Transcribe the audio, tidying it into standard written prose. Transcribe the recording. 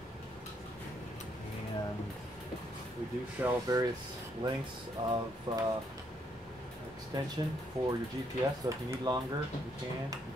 And we do sell various lengths of extension for your GPS, so if you need longer, you can.